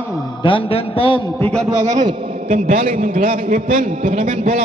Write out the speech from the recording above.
Dan Denpom 32 Garut kembali menggelar event turnamen bola.